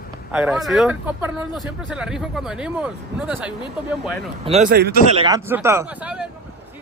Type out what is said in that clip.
Agradecido. No, el compa Arnoldo siempre se la rifa cuando venimos. Unos desayunitos bien buenos. Unos desayunitos elegantes, Hurtado.